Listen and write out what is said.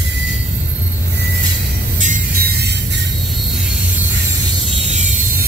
(no speech)